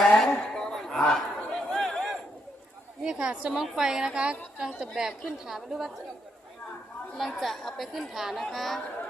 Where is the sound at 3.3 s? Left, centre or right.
Right.